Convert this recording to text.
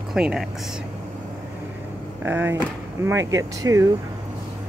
Kleenex. I might get two.